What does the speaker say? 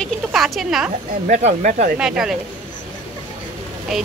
কিন্তু কাচের না, মেটাল, মেটাল, মেটালের। এই।